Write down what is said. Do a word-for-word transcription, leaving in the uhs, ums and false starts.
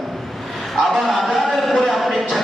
আবার আজানের পরে আপনি ইচ্ছা।